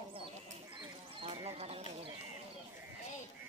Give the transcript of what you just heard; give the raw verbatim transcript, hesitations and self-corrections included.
ఎవరి మీద పడాలో తెలియదు.